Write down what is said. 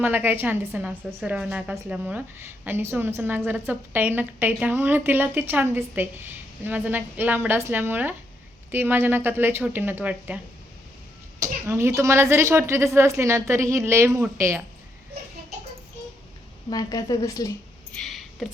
मला काही छान दिसेना असं सरळ नाक असल्यामुळं. आणि सोनूचं नाक जरा चपटाई नकटाई, त्यामुळं तिला ती छान दिसते. आणि माझं नाक लांबडं असल्यामुळं ती माझ्या नाकात लय छोटी नथ वाटत्या. आणि ही तुम्हाला जरी छोटी दिसत असली ना, तरी ही लय मोठी आहे. नाकाचं घुसली तर.